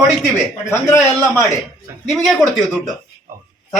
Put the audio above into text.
ಹೊಡಿತೀವಿ, ಸಂಗ್ರಹ ಎಲ್ಲ ಮಾಡಿ ನಿಮಗೆ ಕೊಡ್ತೀವಿ ದುಡ್ಡು.